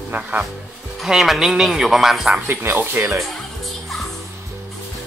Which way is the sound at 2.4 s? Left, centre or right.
Right.